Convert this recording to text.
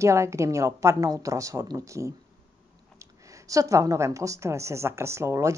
Kdy mělo padnout rozhodnutí. Sotva v novém kostele se zakrslou lodí.